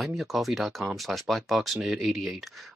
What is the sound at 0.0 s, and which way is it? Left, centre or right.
Speech, centre.